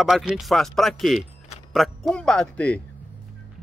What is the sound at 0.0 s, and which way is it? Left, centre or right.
Speech, centre.